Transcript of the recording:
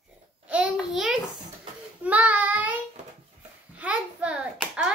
And here's my headphones.